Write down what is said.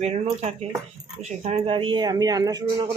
বেরোনো থাকে, তো সেখানে দাঁড়িয়ে আমি রান্না শুরু না করে।